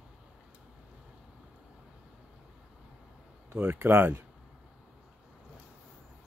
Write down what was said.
To je kralj.